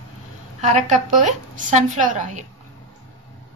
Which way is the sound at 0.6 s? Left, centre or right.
Right.